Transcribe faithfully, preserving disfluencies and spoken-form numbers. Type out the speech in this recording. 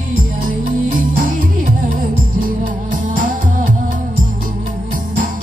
Air yang deras.